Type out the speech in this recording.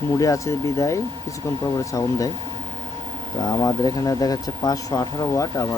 মুডে আছে বিদায় কিছুক্ষণ পর পরে সাউন্ড দেয়। তো আমাদের এখানে দেখাচ্ছে 518 ওয়াট।